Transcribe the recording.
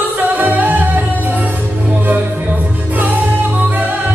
Saberes, como bestias, como.